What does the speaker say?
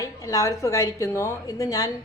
എല്ലാവരും സുഖമായിരിക്കുന്നു. ഇന്ന് ഞാൻ